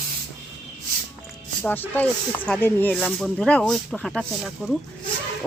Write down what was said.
10টায় একটু ছাদে নিয়ে এলাম বন্ধুরা, ও একটু হাঁটাচলা করুক।